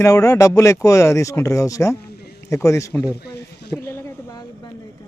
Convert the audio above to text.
అయినా కూడా డబ్బులు ఎక్కువ తీసుకుంటారు కావచ్చు కదా? ఎక్కువ తీసుకుంటారు. పిల్లలకైతే బాగా ఇబ్బంది అవుతుంది.